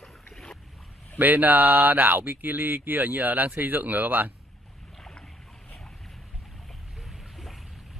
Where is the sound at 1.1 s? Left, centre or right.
Right.